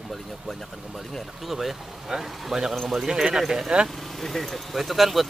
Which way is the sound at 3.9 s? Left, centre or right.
Centre.